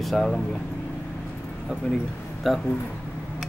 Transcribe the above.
Salam ya. Apa ini? Tahu.